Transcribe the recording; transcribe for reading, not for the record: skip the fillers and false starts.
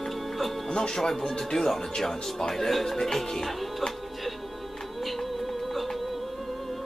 I'm not sure I want to do that on a giant spider, it's a bit icky.